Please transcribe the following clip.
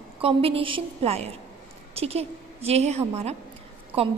Combination plier, ठीक है, ये है हमारा।